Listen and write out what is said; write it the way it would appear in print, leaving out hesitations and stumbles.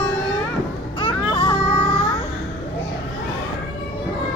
Apple.